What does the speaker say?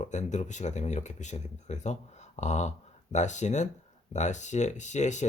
AND로 표시가 되면 이렇게 표시가 됩니다. 그래서 아, not C는 not C의 C에